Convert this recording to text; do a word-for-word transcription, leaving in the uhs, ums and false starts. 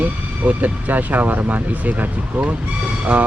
Utet Jasyawarman ise 가지고.